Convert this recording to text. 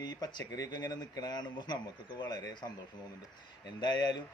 ഈ പച്ചക്കറിയൊക്കെ ഇങ്ങനെ നിൽക്കണ കാണുമ്പോൾ നമുക്കൊക്കെ വളരെ സന്തോഷം തോന്നുന്നുണ്ട്. എന്തായാലും.